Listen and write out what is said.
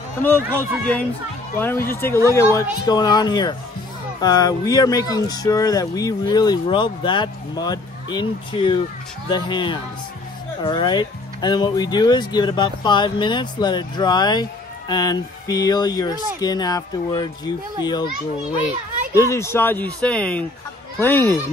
Come a little closer, James. Why don't we just take a look at what's going on here? We are making sure that we really rub that mud into the hands. All right? And then what we do is give it about 5 minutes, let it dry, and feel your skin afterwards. You feel great. This is Shaji saying, playing is